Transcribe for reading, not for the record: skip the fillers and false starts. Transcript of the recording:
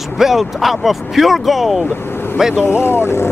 Built up of pure gold. May the Lord